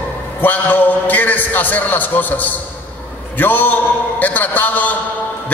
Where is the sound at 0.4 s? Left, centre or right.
Left.